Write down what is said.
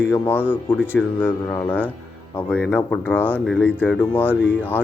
அதிகமாக குடிச்சிருந்ததுனால அவள் என்ன பண்ணுறா, நிலை தடுமாறி.